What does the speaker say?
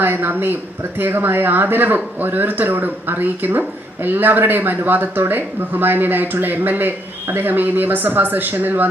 നന്ദിയും പ്രത്യേകമായ ആദരവും ഓരോരുത്തരോടും അറിയിക്കുന്നു. എല്ലാവരുടെയും അനുവാദത്തോടെ ബഹുമാന്യനായിട്ടുള്ള MLA അദ്ദേഹം ഈ നിയമസഭാ സെഷനിൽ.